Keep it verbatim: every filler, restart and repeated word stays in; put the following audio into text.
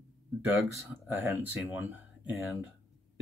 Doug's, I hadn't seen one, and